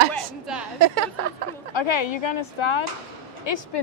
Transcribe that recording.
Wetten, dass. Okay, you're gonna start. Ich bin.